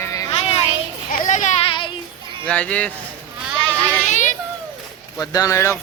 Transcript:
Hello guys. Rajesh, બધાને.